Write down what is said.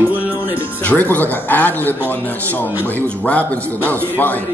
Drake was like an ad-lib on that song, but he was rapping still. That was fire.